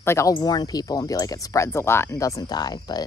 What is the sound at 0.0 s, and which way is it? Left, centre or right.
Speech, centre.